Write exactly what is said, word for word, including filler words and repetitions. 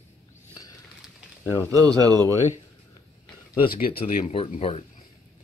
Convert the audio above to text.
Now with those out of the way, let's get to the important part.